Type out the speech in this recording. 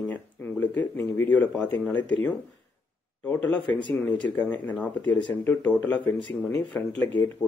உங்களுக்கு நீங்கள் வீடியோவில் பார்த்தீங்கனாலே தெரியும், டோட்டலாக ஃபென்சிங் பண்ணி வச்சுருக்காங்க. இந்த 47 சென்ட்டு டோட்டலாக ஃபென்சிங் பண்ணி ஃப்ரண்ட்டில் கேட் போட்டு.